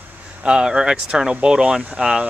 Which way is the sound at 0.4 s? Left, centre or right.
Centre.